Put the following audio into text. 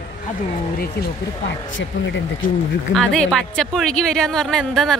ആ ദൂരേക്ക് നോക്കൊരു പച്ചപ്പ് ഇങ്ങോട്ട് എന്തൊക്കെയോ ഒഴുകുന്ന. അതെ, പച്ചപ്പ് ഒഴുകി വരിക എന്ന് പറഞ്ഞാൽ എന്താ?